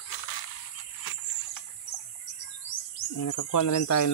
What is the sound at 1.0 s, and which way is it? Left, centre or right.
Cricket, left.